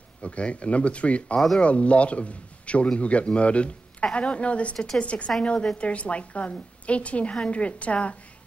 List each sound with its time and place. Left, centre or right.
0.2 s a man's voice: left